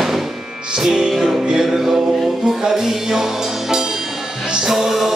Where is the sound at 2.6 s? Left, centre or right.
Centre.